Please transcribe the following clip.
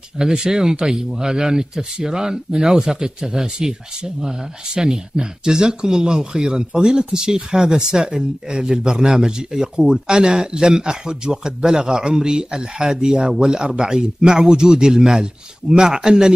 هذا شيء طيب، وهذان التفسيران من أوثق التفاسير وأحسنها. نعم. جزاكم الله خيرا. فضيلة الشيخ، هذا سائل للبرنامج يقول: أنا لم أحج وقد بلغ عمري 41 مع وجود المال، مع أنني